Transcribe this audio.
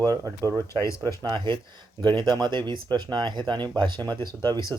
बरोबर 40 प्रश्न आहेत. गणितामध्ये 20 प्रश्न आहेत आणि भाषेमध्ये सुद्धा 20च.